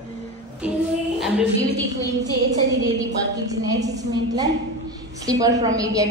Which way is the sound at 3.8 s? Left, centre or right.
Centre.